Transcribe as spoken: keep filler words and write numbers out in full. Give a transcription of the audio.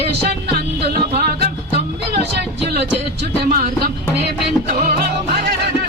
అందులో భాగం, తొమ్మిదో షెడ్యూల్ చేర్చుట మార్గం. మేమెంతో.